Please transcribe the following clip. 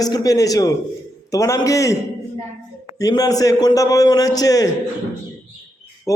Biscuit পেয়ে নিয়েছো। তোমার নাম কি? ইমরান শেখ। কোনটা পাবে মনে হচ্ছে? ও।